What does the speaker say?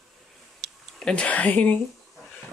And tiny.